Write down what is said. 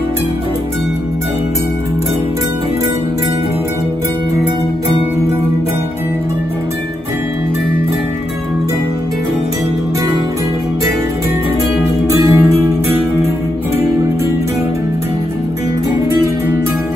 (no speech)